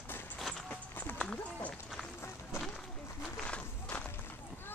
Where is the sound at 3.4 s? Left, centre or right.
Centre.